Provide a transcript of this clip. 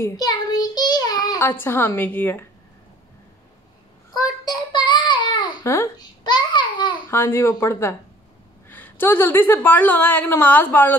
क्या की है? अच्छा, हामी की है। हाँ हाँ जी, वो पढ़ता है। चलो जल्दी से पढ़ लो ना, एक नमाज पढ़ लो।